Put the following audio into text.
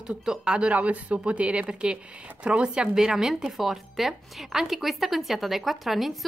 Soprattutto adoravo il suo potere perché trovo sia veramente forte. Anche questa consigliata dai 4 anni in su.